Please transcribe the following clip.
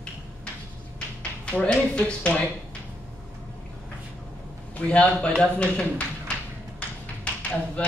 For any fixed point, we have by definition f of